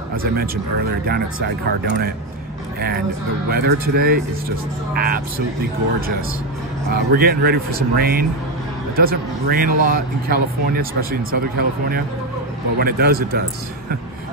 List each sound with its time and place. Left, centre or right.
0.1 s speech: right
3.4 s speech: right
6.9 s speech: right
12.7 s speech: right